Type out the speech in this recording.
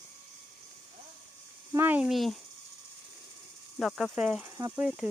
ไม่มี ดอกกาแฟมาปุ้ยถือ